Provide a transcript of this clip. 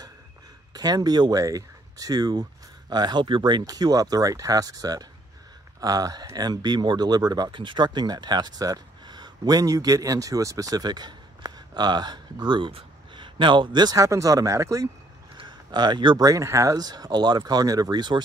Can be a way to help your brain queue up the right task set and be more deliberate about constructing that task set when you get into a specific groove. Now, this happens automatically. Your brain has a lot of cognitive resources.